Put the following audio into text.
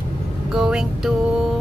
Going to